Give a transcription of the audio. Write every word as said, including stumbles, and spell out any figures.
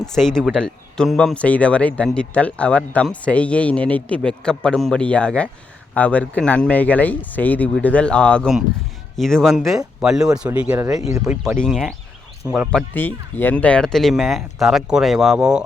செய்துவிடல். துன்பம் செய்தவரை தண்டித்தல் அவர் தம் செய்கையை நினைத்து வெட்கப்படும்படியாக அவர்க்கு நன்மைகளை செய்து விடுதல் ஆகும். இது வந்து வள்ளுவர் சொல்லிக்கிறாரு. இது போய் படிங்க. உங்களை பற்றி எந்த இடத்துலையுமே தரக்குறைவாகவோ.